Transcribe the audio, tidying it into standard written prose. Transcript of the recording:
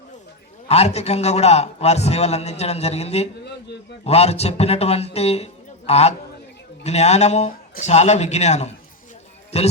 ఆర్థికంగా కూడా వారి సేవలు అందించడం జరిగింది. వారు చెప్పినటువంటి ఆ జ్ఞానము చాలా విజ్ఞానం.